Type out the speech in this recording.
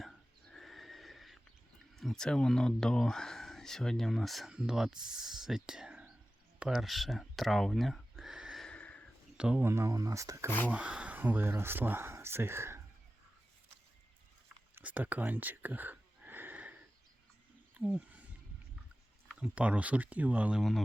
Це воно до сьогодні у нас 21 травня, то вона у нас такого виросла в цих стаканчиках. Ну, там пару сортів, але воно.